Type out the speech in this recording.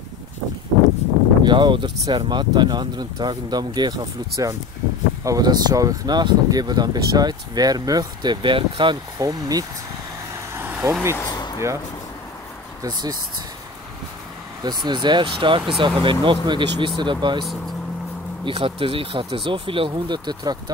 Ja, oder Zermatt einen anderen Tag und dann gehe ich auf Luzern. Aber das schaue ich nach und gebe dann Bescheid. Wer möchte, wer kann, komm mit. Komm mit, ja. Das ist eine sehr starke Sache, wenn noch mehr Geschwister dabei sind. Ich hatte so viele hunderte Traktate.